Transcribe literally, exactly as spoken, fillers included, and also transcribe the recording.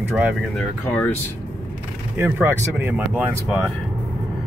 Driving in their cars in proximity in my blind spot.